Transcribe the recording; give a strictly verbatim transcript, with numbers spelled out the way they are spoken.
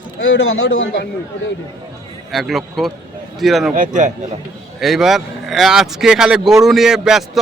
এক লক্ষ তিরানব্বই। এইবার আজকে খালি গরু নিয়ে ব্যস্ত।